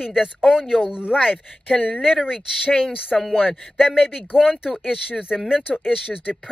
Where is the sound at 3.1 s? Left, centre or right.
Centre.